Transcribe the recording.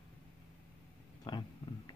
Fine.